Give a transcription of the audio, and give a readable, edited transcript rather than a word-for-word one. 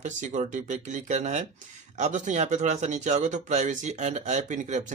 पे सिक्योरिटी पे क्लिक करना है। आप दोस्तों यहाँ पे थोड़ा सा नीचे आओगे तो privacy and app encryption.